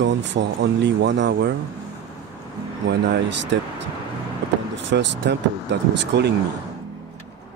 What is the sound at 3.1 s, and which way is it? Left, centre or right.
Speech, right.